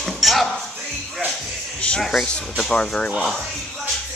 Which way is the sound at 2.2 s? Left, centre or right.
Left.